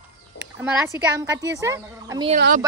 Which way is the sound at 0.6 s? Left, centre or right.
Centre.